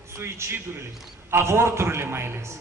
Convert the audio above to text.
Suicidurile, avorturile mai ales.